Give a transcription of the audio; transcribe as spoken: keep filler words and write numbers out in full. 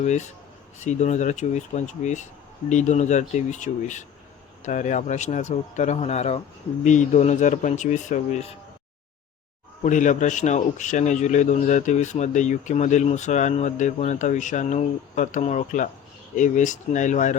C दोन हजार चोवीस पंचवीस, डी दोन हजार तेवीस चोवीस. तर या प्रश्नाचं उत्तर होणार बी दोन हजार पंचवीस सव्वीस. पुढील प्रश्न, उक्षाने जुलै दोन हजार तेवीसमध्ये यू केमधील मुसळांमध्ये कोणता विषाणू प्रथम ओळखला? A West Nile virus.